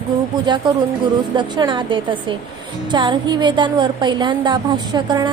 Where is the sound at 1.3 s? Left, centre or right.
Centre.